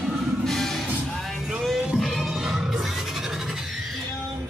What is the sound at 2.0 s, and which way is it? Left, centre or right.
Music, centre.